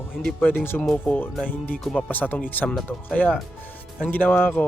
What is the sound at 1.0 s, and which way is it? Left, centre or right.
A man's voice, left.